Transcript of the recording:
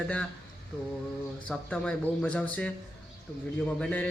હતા. તો સપ્તાહમાં બહુ મજા આવશે, તો વિડીયોમાં બનાવી.